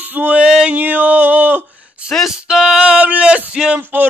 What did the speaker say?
Sueño se estableció en